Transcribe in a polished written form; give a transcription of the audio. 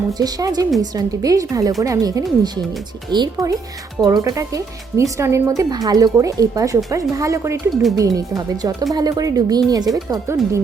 চামচের সাহায্যে মিশ্রণটি বেশ ভালো করে আমি এখানে মিশিয়ে নিয়েছি। এরপরে পরোটাটাকে মিশ্রণের মধ্যে ভালো করে এপাশ ওপাশ ভালো করে একটু ডুবিয়ে নিতে হবে। যত ভালো করে ডুবিয়ে নেওয়া যাবে তত ডিম।